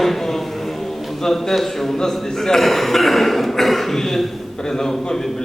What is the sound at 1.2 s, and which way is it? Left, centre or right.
A man's voice, centre.